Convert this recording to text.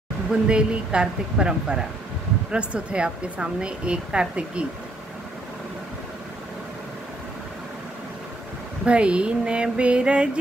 बुंदेली कार्तिक परंपरा प्रस्तुत है आपके सामने एक कार्तिक गीत। भई ने बिरज।